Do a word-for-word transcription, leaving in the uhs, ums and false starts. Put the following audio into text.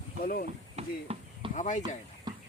ফলন যে ভাবাই যায় না।